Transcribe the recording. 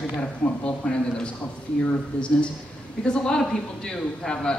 Had a bullet point on there that was called fear of business, because a lot of people do have